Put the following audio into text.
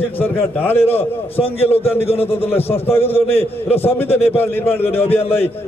सरकार ढालेर सङ्घीय लोकतान्त्रिक गणतन्त्रलाई संस्थागत गर्ने र समृद्ध नेपाल निर्माण गर्ने अभियानलाई।